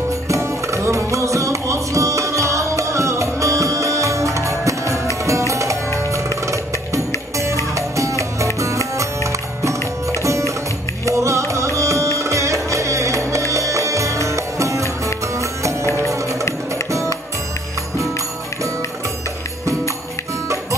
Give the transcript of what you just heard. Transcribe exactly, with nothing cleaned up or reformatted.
Kırmızı motor aldın mı? Muradına erdin mi?